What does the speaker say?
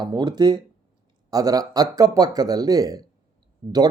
ಮೂರ್ತಿ, ಅದರ ಅಕ್ಕಪಕ್ಕದಲ್ಲಿ.